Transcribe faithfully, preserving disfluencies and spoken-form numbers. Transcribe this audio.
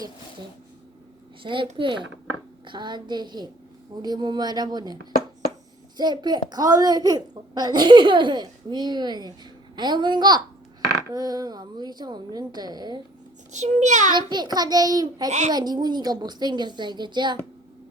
셀피 카드 힘 우리 몸 알아보는 셀피 카드 힘 우리 몸 알아보는 거. 응, 아무 이상 없는데. 신비야. 셀피 카드 힘 하지만 이분이가 못생겼어, 알겠죠?